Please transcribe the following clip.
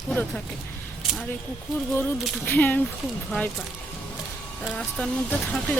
কুকুরও থাকে। আর এই কুকুর গরু দুটোকে আমি খুব ভয় পাই। রাস্তার মধ্যে থাকলে।